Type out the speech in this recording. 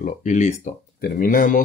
Y listo. Terminamos.